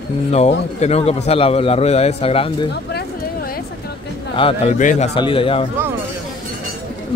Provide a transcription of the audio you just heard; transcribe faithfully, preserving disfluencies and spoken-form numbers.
No, tenemos que pasar la, la rueda esa grande. No, por eso le digo, esa creo que es la. Ah, tal vez la salida ya.